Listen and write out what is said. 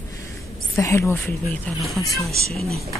بس حلوة في البيت على 25.